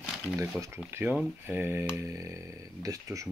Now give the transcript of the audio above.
De construcción. De esto es un